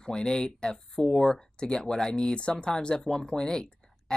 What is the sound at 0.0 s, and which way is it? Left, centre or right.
Speech, centre.